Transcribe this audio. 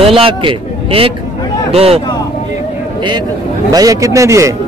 2 लाख के। एक, दो, एक। भैया कितने दिए?